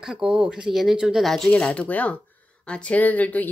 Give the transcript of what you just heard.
하고, 그래서 얘는 좀 더 나중에 놔두고요. 아, 쟤네들도.